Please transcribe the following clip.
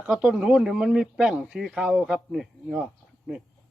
ก็ต้นทูนนี่มันมีแป้งสีขาวครับนี่เนาะนี่